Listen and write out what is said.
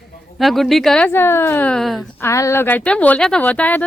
હા, ગુડ્ડી કરે છે. હાલો ગાય, તે બોલ્યા તો બતાયા તો.